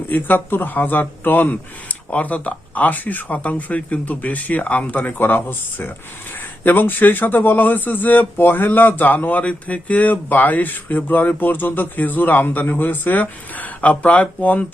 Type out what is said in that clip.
71,000 ton, অর্থাৎ 80%ই কিন্তু বেশি আমদানি করা হচ্ছে। এবং সেই সাথে বলা হয়েছে যে 1 জানুয়ারি থেকে 22 ফেব্রুয়ারি পর্যন্ত খেজুর আমদানি হয়েছে প্রায়